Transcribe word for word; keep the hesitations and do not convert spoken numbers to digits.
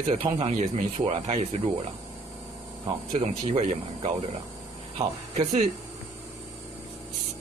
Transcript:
者通常也是没错啦，他也是弱啦，好，这种机会也蛮高的啦。好，可是。